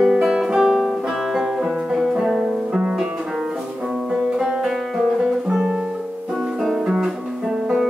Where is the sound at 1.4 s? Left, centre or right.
Centre.